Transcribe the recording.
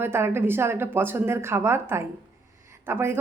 তার একটা বিশাল একটা পছন্দের খাবার, তাই। তারপরে।